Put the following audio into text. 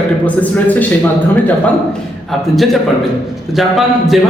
একটি প্রসেস রয়েছে, সেই মাধ্যমে জাপান আপনি যেতে পারবেন। তো জাপান যেভাবে